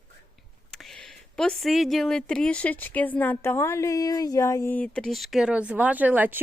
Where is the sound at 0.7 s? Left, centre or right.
Centre.